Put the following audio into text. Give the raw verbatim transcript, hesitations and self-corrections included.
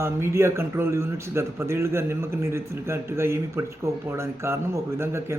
Media control units గత పదేళ్లుగా నిమ్మకు నీరెత్తినట్టుగా ఏమీ పట్టించుకోకపోవడానికి కారణం ఒక విధంగా.